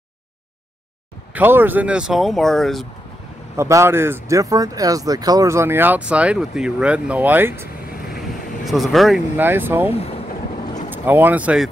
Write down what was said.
Colors in this home are about as different as the colors on the outside with the red and the white. So it's a very nice home. I want to say